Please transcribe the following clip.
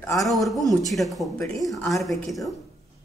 ಆರೋವರೆಗೂ ಮುಚ್ಚಿಡಕ್ಕೆ ಹೋಗಬೇಡಿ, ಆರಬೇಕಿದು.